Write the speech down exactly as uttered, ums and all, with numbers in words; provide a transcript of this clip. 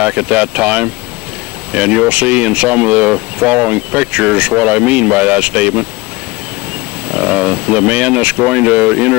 At that time, and you'll see in some of the following pictures what I mean by that statement. Uh, the man that's going to